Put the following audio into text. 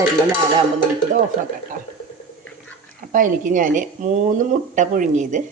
വരുന്ന നേരമാകുമ്പോൾ നമുക്കിത് ഓഫാക്കാം കേട്ടോ. അപ്പോൾ അതിലേക്ക് ഞാൻ 3 മുട്ട പുഴുങ്ങിയത്.